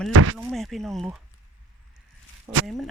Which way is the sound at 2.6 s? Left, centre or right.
Centre.